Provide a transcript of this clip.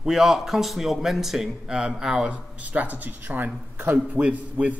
We are constantly augmenting our strategy to try and cope with